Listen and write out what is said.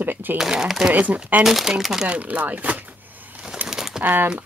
Of it, Gina. There isn't anything I don't like.